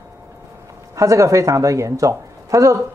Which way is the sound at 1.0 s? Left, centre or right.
Right.